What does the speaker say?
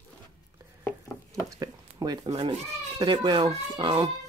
Looks a bit weird at the moment, but it will. I'll